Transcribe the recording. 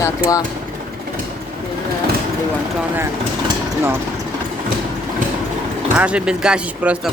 Światła wyłączone. No. A żeby zgasić prosto.